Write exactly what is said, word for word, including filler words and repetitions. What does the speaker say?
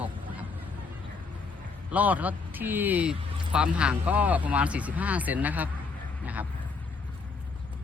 หกนะครับ ลอดก็ที่ความห่างก็ประมาณ สี่สิบห้า เซนนะครับ นะครับ